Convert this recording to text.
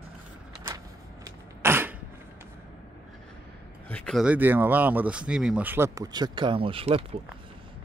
Rekao da idemo vamo da snimimo šlepu, čekamo šlepu.